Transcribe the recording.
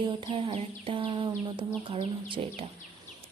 ওঠার আর একটা অন্যতম কারণ হচ্ছে এটা।